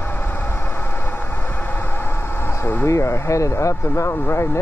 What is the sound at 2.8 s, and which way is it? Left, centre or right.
Speech, left.